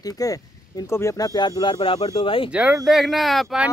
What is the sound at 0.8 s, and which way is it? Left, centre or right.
Speech, left.